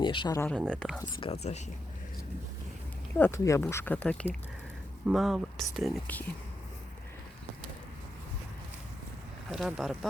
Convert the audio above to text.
Nie, szara reneta, zgadza się. A tu jabłuszka takie małe pstynki. Rabarba.